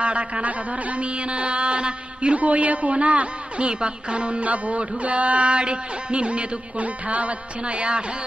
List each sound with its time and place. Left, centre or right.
0.0 s speech: right